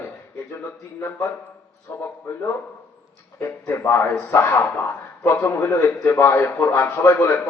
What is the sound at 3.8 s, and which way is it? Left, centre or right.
A man's voice, left.